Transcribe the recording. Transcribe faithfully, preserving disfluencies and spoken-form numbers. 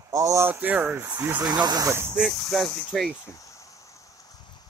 All out there is usually nothing but thick vegetation.